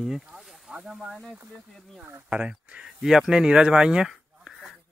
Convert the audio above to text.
आज हम आए ना इसलिए शेर नहीं आया। आ रहे हैं। ये अपने नीरज भाई हैं।